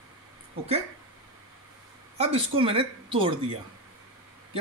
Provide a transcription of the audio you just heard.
Okay, अब इसको मैंने तोड़ दिया।